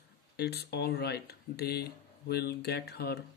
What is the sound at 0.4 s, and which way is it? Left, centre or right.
Speech, left.